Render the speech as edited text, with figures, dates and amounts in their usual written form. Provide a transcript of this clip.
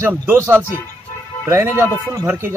हम 2 साल से ड्रेनेज तो फुल भर के।